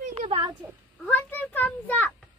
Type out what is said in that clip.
Think about it. 100 thumbs up.